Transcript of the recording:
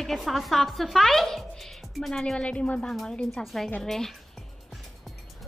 के साथ साफ सफाई, मनाली वाला टीम और भांग वाला टीम साफ सफाई कर रहे हैं।